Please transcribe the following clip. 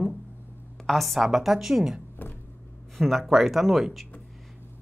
Assar batatinha na quarta noite.